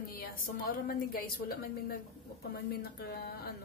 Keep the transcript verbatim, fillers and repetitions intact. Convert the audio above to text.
Niya. So mao ra man ni guys, wala man mi nag wa pa man mi naka ano.